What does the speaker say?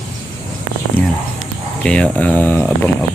Yan. Kaya abang-abang.